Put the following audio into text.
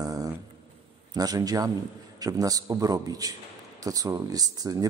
narzędziami, żeby nas obrobić. To, co jest